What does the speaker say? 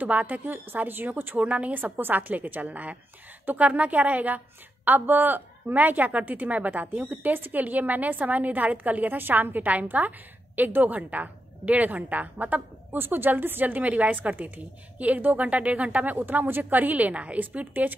तो बात है कि सारी चीज़ों को छोड़ना नहीं है, सबको साथ लेके चलना है। तो करना क्या रहेगा, अब मैं क्या करती थी मैं बताती हूँ कि टेस्ट के लिए मैंने समय निर्धारित कर लिया था शाम के टाइम का, 1-2 घंटा 1.5 घंटा, मतलब उसको जल्दी से जल्दी मैं रिवाइज़ करती थी कि 1-2 घंटा 1.5 घंटा में उतना मुझे कर ही लेना है, स्पीड तेज।